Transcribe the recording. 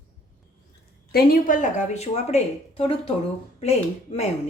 તેની ઉપર લગાવીશું આપણે થોડુંક થોડુંક પ્લેન મેયોનીઝ.